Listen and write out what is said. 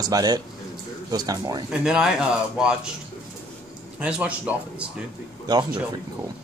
That's about it. It was kind of boring. And then I just watched the Dolphins, dude. The Dolphins are freaking cool.